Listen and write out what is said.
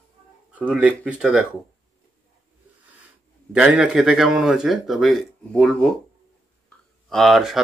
শুধু লেগ পিসটা দেখো, জানি না খেতে কেমন হয়েছে, তবে বলবো। আর।